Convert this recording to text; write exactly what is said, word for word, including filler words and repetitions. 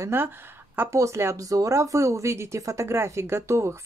А после обзора вы увидите фотографии готовых.